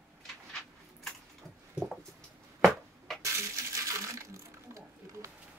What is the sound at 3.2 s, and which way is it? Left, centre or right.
Coin, right.